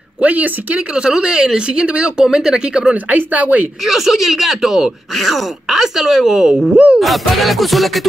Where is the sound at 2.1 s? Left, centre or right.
Centre.